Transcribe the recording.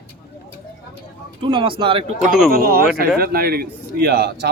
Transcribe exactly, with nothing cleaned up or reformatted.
Tuna মাছ না, আর একটু কতটুকু ওয়েট এটা? ইয়া।